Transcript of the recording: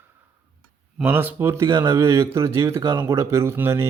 మనస్ఫూర్తిగా నవ్వే వ్యక్తుల జీవితకాలం కూడా పెరుగుతుందని.